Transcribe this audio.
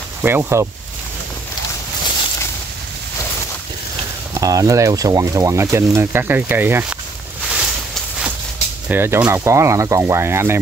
Béo thơm. Nó leo xà quằn xà quằn ở trên các cái cây ha. Thì ở chỗ nào có là nó còn hoài anh em.